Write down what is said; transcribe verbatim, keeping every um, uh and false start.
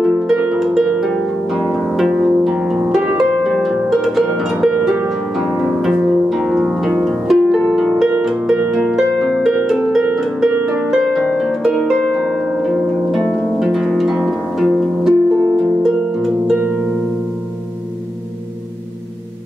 (no speech)